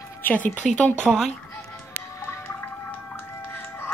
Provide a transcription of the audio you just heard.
Jesse, please don't cry.